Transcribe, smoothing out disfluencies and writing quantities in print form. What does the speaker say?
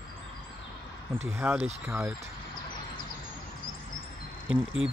Und die Herrlichkeit in Ewigkeit.